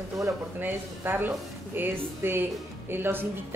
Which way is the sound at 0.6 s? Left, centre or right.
Right.